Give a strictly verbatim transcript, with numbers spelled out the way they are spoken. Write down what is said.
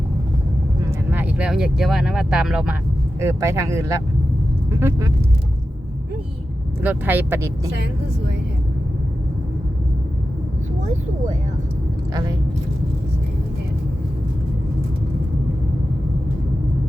อืมเห็นมาอีกแล้วอย่าอย่าว่านะว่าตามเรามา เออ ไปทางอื่นแล้ว รถไทยประดิษฐ์นี่ แสงคือสวยแท้ สวยสวยอ่ะ อะไร แสงแดด